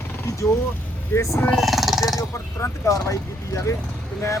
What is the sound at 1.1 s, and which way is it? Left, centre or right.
Speech, left.